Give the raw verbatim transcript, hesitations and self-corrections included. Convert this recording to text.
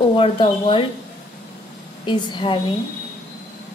Over the world is having.